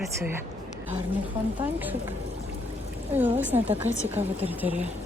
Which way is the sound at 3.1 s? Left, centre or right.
Centre.